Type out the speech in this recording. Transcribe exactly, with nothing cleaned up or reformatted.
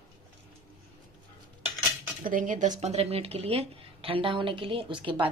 रख देंगे दस पंद्रह मिनट के लिए ठंडा होने के लिए। उसके बाद।